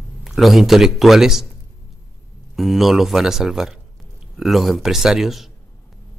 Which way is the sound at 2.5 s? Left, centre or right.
Centre.